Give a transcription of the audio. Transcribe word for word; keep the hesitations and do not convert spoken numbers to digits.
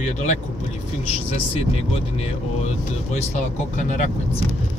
Je daleko bolji film šezdeset sedme godine od Vojislava Kokana Rakonjca.